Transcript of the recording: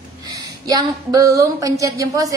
Yang belum pencet jempol.